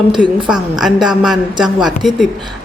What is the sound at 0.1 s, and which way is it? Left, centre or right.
Speech, right.